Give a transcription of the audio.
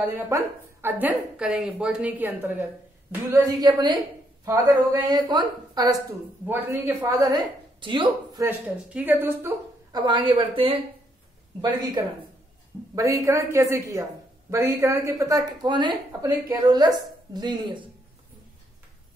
बारे में अपन अध्ययन करेंगे बॉटनी के अंतर्गत। जूलॉजी के अपने फादर हो गए हैं कौन? अरस्तु। बॉटनी के फादर हैं थियोफ्रेस्टस। ठीक है दोस्तों, अब आगे बढ़ते हैं। वर्गीकरण, वर्गीकरण कैसे किया? वर्गीकरण के पता कौन है? अपने कैरोलस लीनियस।